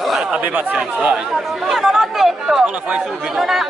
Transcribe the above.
Abbi pazienza, dai. Io non ho detto. La fai subito.